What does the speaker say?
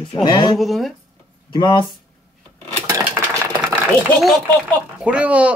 ですよね。なるほどね。いきます。これは。